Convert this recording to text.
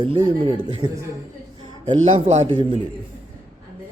വലിയ ചിമ്മിനി എടുത്ത്, എല്ലാം ഫ്ലാറ്റ് ചിമ്മിനി.